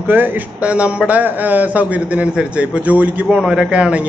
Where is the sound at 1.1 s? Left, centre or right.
Right.